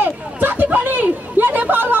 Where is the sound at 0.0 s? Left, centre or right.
Right.